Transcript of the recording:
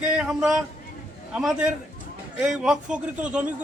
আমরা আমাদের এই ওয়াকফকৃত জমি।